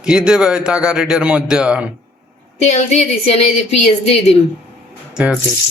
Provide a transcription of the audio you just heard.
কি দেবে এই তাগারিটার মধ্যে এখন? তেল দিয়ে দিছি, এই যে পেঁয়াজ দিয়ে দিম।